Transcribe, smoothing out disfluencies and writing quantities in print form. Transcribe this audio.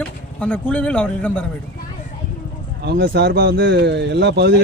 அந்த குழுவில் அவர் இடம்பெற வேண்டும். அவங்க சார்பாக வந்து எல்லா பகுதிகளும்.